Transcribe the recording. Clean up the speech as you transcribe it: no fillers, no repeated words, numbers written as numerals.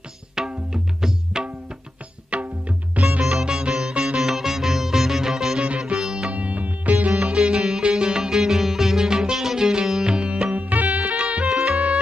(no speech)